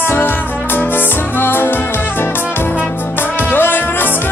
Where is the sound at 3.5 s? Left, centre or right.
Left.